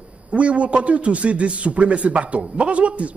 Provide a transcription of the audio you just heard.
We will continue to see this supremacy battle. Because what is